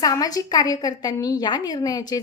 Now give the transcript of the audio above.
सामाजिक कार्यकर्त्यांनी या निर्णयाचे.